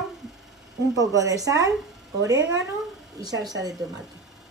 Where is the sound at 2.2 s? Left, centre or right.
Right.